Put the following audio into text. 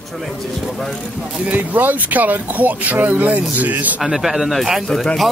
You need rose-coloured quattro lenses. And they're better than those. And